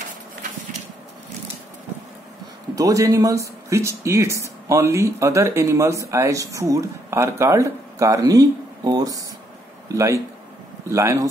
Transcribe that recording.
Those animals which eats only other animals as food are called carnivores, like lion हो।